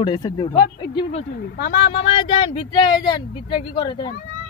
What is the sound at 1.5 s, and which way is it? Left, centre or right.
Speech, left.